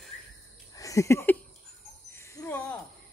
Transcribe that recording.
들어와.